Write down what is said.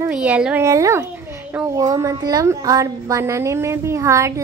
Yellow yellow, तो वो मतलब और बनाने में भी हार्ड।